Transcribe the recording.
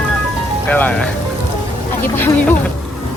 ก็อร่อยนะ อธิบายไม่ถูก